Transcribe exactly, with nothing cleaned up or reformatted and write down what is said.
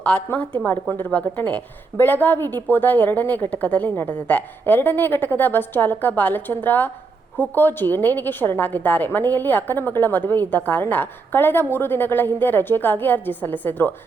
ಆತ್ಮಹತ್ಯೆ ಮಾಡಿಕೊಂಡಿರುವ ಘಟನೆ ಬೆಳಗಾವಿ ಡಿಪೋದ ಎರಡನೇ ಘಟಕದಲ್ಲಿ ನಡೆದಿದೆ. ಎರಡನೇ ಘಟಕದ ಬಸ್ ಚಾಲಕ ಬಾಲಚಂದ್ರ ಹುಕೋಜಿ ನೇಣಿಗೆ ಶರಣಾಗಿದ್ದಾರೆ. ಮನೆಯಲ್ಲಿ ಅಕ್ಕನ ಮಗಳ ಮದುವೆ ಇದ್ದ ಕಾರಣ ಕಳೆದ ಮೂರು ದಿನಗಳ ಹಿಂದೆ ರಜೆಗಾಗಿ ಅರ್ಜಿ ಸಲ್ಲಿಸಿದ್ರು.